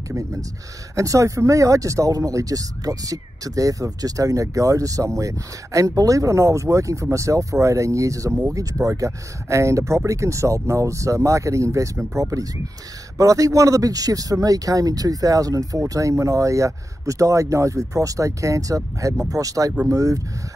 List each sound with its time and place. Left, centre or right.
0.1 s speech: right